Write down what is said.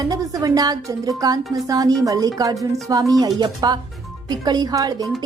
Channabasavanna, Chandrakant Masani, Mallikarjun Swami, Ayyappa ಪಿಕ್ಕಳಿಹಾಳ್.